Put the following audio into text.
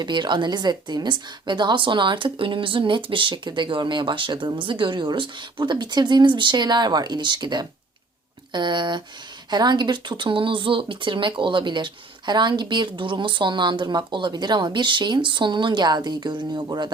Bir analiz ettiğimiz ve daha sonra artık önümüzü net bir şekilde görmeye başladığımızı görüyoruz. Burada bitirdiğimiz bir şeyler var ilişkide. Herhangi bir tutumunuzu bitirmek olabilir. Herhangi bir durumu sonlandırmak olabilir ama bir şeyin sonunun geldiği görünüyor burada.